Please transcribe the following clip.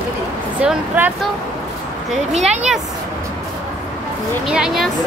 Desde un rato, desde mil años. Desde mil años.